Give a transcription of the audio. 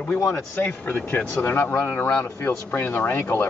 We want it safe for the kids so they're not running around a field spraining their ankle.